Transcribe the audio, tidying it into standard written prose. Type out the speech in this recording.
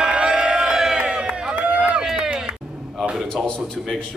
But it's also to make sure.